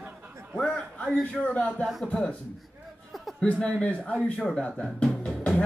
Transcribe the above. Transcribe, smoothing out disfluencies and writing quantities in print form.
Where are you sure about that, the person whose name is Are You Sure About That? He